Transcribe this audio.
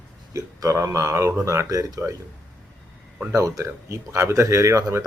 എത്ര നാളുകൊണ്ട് നാട്ടുകാർ ചോദിക്കുന്നു. ഉണ്ടാ ഉത്തരം? ഈ കവിത ഷെയർ ചെയ്യുന്ന സമയത്ത്.